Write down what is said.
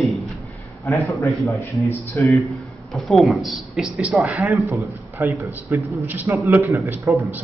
And effort regulation is to performance. It's like a handful of papers. We're just not looking at this problem.